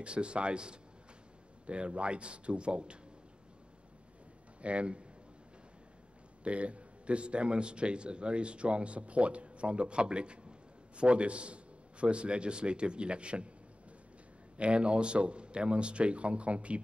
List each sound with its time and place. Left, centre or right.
0.0 s a man's voice: right
4.6 s a man's voice: right
6.4 s a man's voice: right
14.6 s a man's voice: right